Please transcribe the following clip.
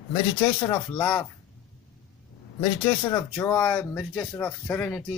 Meditation of love, meditation of joy, meditation of serenity.